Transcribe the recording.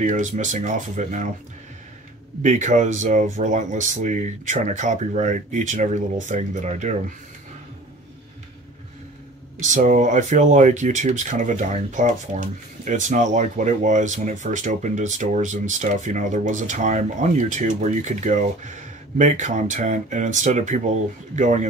Videos missing off of it now because of relentlessly trying to copyright each and every little thing that I do. So I feel like YouTube's kind of a dying platform. It's not like what it was when it first opened its doors and stuff. You know, there was a time on YouTube where you could go make content, and instead of people going